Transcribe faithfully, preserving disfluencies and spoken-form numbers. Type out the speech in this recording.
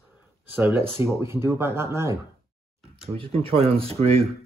So let's see what we can do about that now. So we're just gonna try and unscrew.